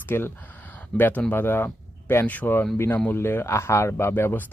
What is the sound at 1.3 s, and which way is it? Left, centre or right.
Speech, left.